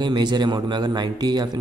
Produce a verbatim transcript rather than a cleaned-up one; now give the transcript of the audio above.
Major amount में अगर ninety या फिर।